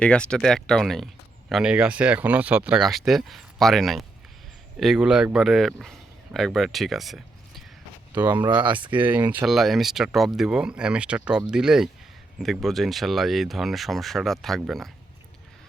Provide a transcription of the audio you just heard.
এই গাছটাতে একটাও নেই, কারণ এই গাছে এখনও ছত্রাক আসতে পারে নাই। এইগুলো একবারে একবারে ঠিক আছে। তো আমরা আজকে ইনশাল্লাহ এমিস্টার টপ দিব। এমিস্টার টপ দিলেই দেখবো যে ইনশাল্লাহ এই ধরনের সমস্যাটা থাকবে না।